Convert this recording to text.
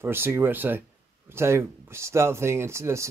For a cigarette, so start thing and let's.